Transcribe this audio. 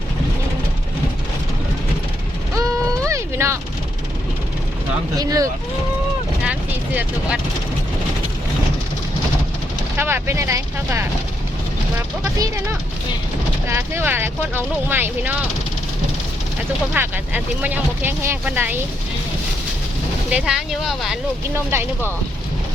โอ้ยพี่น้อง สาม กินลึกสามสี่เสือตรวจเขาว่าเป็นอะไรเขาก็ว่าปกติเลยเนาะ แม่ ก็คือว่าหลายคนออกลูกใหม่พี่น้องแต่สุขภาพก็อาจสิมันยังบ่แข็งแรงปานใดได้ถามอยู่ว่าลูกกินนมได้หรือบ่